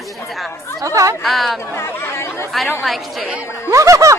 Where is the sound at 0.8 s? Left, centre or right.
Right.